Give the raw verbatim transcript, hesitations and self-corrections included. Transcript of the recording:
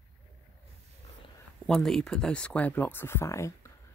One that you put those square blocks of fat in.